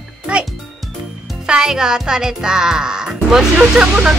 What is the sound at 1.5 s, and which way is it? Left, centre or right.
Music, centre.